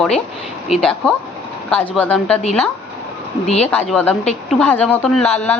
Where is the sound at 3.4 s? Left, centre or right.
Left.